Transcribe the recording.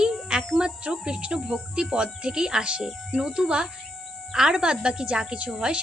একমাত্র কৃষ্ণ ভক্তি পদ থেকেই আসে, নতুবা আর বাদ বাকি যা কিছু হয়।